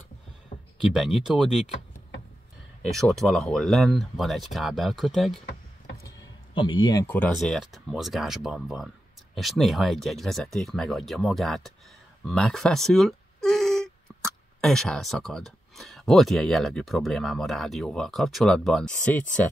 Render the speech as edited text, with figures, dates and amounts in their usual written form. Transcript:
Kibenyitódik, és ott valahol lenn van egy kábelköteg, ami ilyenkor azért mozgásban van. És néha egy-egy vezeték megadja magát, megfeszül, és elszakad. Volt ilyen jellegű problémám a rádióval kapcsolatban, szétszedtem.